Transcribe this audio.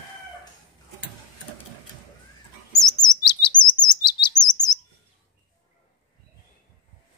(no speech)